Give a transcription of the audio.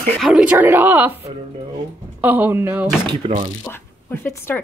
How do we turn it off? I don't know. Oh no. Just keep it on. What if it starts?